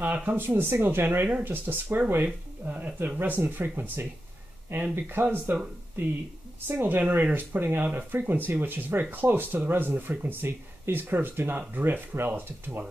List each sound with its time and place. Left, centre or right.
0.0 s speech: right
0.4 s speech: right
6.8 s speech: right